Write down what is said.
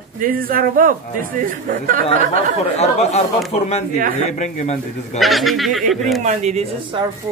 This is Arbab. This is This is Arbab for Mandi. Yeah. He bring Mandi, this guy. He bring Mandi. This is our food.